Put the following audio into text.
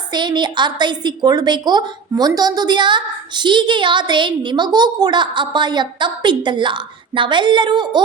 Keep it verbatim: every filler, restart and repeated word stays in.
ಸೇನೆ ಅರ್ಥೈಸಿಕೊಳ್ಳಬೇಕು. ಮುಂದೊಂದು ದಿನ ಹೀಗೆ ಆದ್ರೆ ನಿಮಗೂ ಕೂಡ ಅಪಾಯ ತಪ್ಪಿದ್ದಲ್ಲ. ನಾವೆಲ್ಲರೂ.